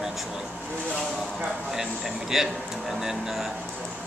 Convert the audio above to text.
Eventually. And we did. And then.